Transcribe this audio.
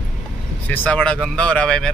शीशा बड़ा गंदा हो रहा है भाई मेरा।